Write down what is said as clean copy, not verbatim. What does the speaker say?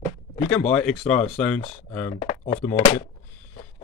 You can buy extra stones aftermarket.